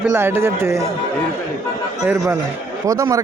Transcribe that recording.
పిల్ల ఎట్ట చెప్తే? 1000 రూపాయలు. పోతా మరి.